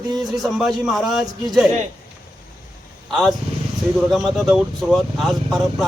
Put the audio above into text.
श्री संभाजी महाराज की जय. आज श्री दुर्गामाता दौड सुरुवात आज.